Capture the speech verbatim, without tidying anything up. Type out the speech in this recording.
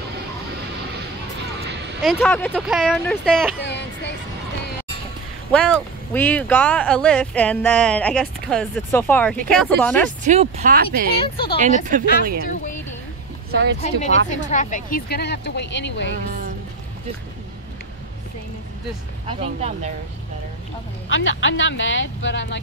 And talk, it's okay, I understand. Stand, stay, stand. Well, we got a lift, and then I guess because it's so far, he canceled on us. It's just too popping. He canceled on us in the pavilion. After waiting. ten Sorry, it's too poppin'. minutes in traffic. He's gonna have to wait anyways. Um, just same. Just I think down there is better. Okay. I'm not. I'm not mad, but I'm like.